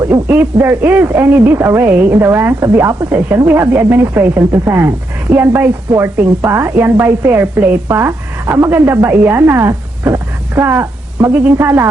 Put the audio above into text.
If there is any disarray in the ranks of the opposition, we have the administration to thank. Yan ba'y sporting pa? Yan ba'y fair play pa? Maganda ba iyan na magiging kala?